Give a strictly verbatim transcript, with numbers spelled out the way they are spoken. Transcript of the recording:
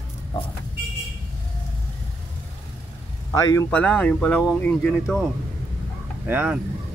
Ah. Ay, yun pala, yun pala ang engine nito. Ayan.